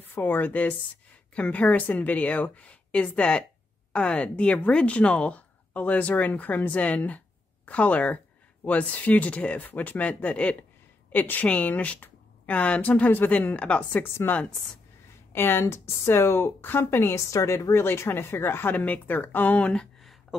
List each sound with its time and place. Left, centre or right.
0.1 s a woman's voice: left
14.0 s a woman's voice: left
17.2 s a woman's voice: left
19.7 s a sound: centre